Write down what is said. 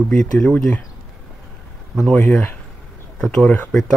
Убиты люди, многие которых пытали.